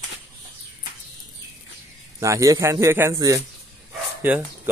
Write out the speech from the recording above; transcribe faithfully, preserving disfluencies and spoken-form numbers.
Now here can here can see. Here.